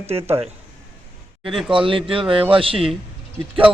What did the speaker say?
येत आहे. कॉलनीतील रहिवासी इतक्या.